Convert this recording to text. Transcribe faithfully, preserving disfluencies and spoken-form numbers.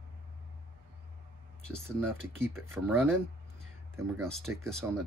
Just enough to keep it from running. Then we're gonna stick this on the